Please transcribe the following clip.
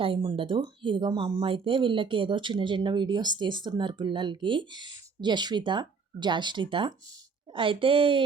Time ఉండదు. ఇదిగో మా అమ్మ అయితే వీళ్ళకి ఏదో చిన్న చిన్న వీడియోస్ తీస్తున్నారు పిల్లలకి, జస్విత, జాశ్రిత. అయితే.